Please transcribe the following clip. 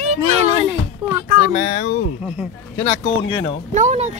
នេះ នេះពណ៌កូន ស្រីម៉ៅចឹងណាកូនគេណូ នោះនៅ។